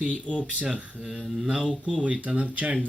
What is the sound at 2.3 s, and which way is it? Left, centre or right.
Speech, right.